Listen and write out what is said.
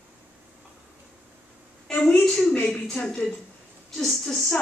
And we too may be tempted just to